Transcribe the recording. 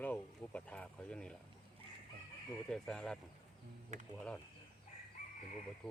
เราอุปัฏฐากเขาอยู่นี่ล่ะ อยู่ประเทศสหรัฐ ผู้ผัวเราน่ะ เป็นอุปทู